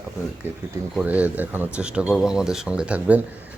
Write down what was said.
আপনাদেরকে ফিটিং করে দেখানোর চেষ্টা করব, আমাদের সঙ্গে থাকবেন।